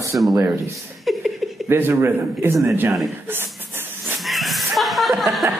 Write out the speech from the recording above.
Similarities. There's a rhythm, isn't there, Johnny?